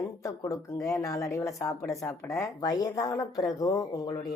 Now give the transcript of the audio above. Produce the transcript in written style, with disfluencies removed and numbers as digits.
ஸ்ட்ரென்த்தை கொடுக்குங்க. நாளடைவில் சாப்பிட சாப்பிட வயதான பிறகும் உங்களுடைய